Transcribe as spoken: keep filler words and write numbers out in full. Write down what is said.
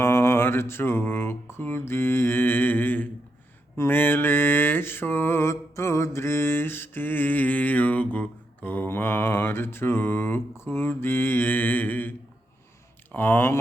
আর চক্ষু দিয়ে মেলে সত্য দৃষ্টি, ওগো তোমার চক্ষু দিয়ে।